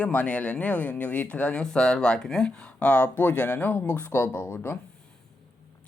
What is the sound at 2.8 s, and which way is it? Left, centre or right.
Speech, left.